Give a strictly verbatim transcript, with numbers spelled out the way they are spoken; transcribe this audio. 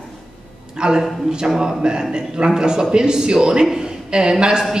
alla, diciamo, durante la sua pensione. Eh, Malaspina.